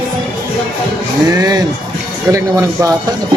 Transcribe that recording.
Ayan. Galing naman ng bata.